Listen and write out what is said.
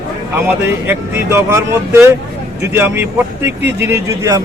আমাদের একটি দফার মধ্যে যদি আমি প্রত্যেকটি জিনিস যদি আমি।